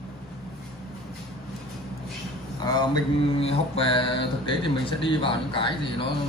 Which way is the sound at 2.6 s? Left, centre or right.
Centre.